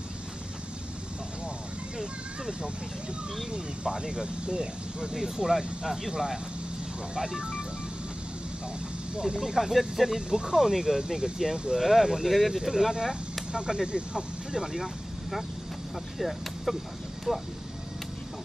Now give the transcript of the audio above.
哇，这么小必须就逼你把那个对，说这个出来挤出来啊，挤出来，把力挤出来。啊，你看这不靠那个肩和哎，不，你看这正常的，看看这看，直接把你看，看，它直接正常的断。